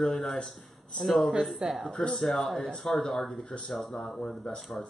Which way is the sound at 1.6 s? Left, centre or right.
Centre.